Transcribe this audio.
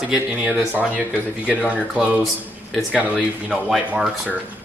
To get any of this on you, because if you get it on your clothes, it's going to leave, you know, white marks or